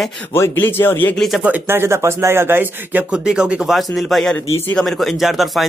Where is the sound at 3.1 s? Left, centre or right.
Right.